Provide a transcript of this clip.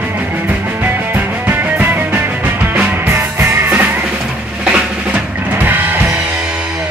(no speech)